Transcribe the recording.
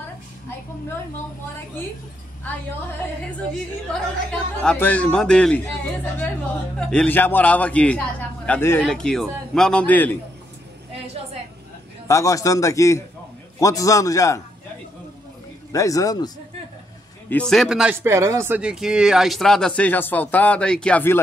Aí como meu irmão mora aqui, aí eu resolvi vir embora pra cá também. A tua irmã dele. É, esse é meu irmão. Ele já morava aqui. Já morava. Cadê ele aqui, ó? Como é o nome dele? É, José. Tá gostando daqui? Quantos anos já? 10 anos. E sempre na esperança de que a estrada seja asfaltada e que a vila